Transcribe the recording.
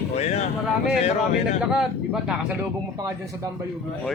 O, yun na. Marami, marami naglakad. Di ba, nakasalubong mo pa nga dyan sa Dambayugi. O,